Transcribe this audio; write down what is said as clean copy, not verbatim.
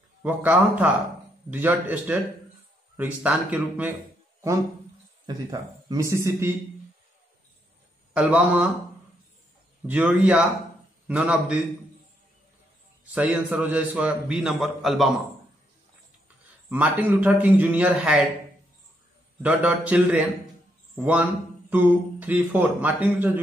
वह कहाँ था? डिजर्ट स्टेट रेगिस्तान के रूप में कौन ऐसी था? Mississippi, Alabama, Georgia, none of the. सही आंसर हो जाए इसका B number, Alabama. Martin Luther King Junior had dot dot children, 1 2 3 4। Martin Luther.